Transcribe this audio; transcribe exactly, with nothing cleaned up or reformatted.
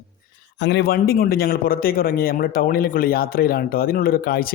അങ്ങനെ വണ്ടി കൊണ്ട് ഞങ്ങൾ പുറത്തേക്ക് ഇറങ്ങി നമ്മൾ ടൗണിലേക്കുള്ള യാത്രയിലാണ് കേട്ടോ. അതിനുള്ളൊരു കാഴ്ച.